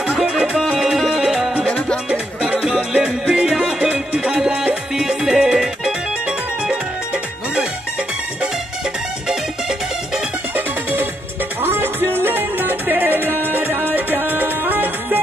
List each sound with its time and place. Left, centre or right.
0.1 s music: centre
10.5 s music: right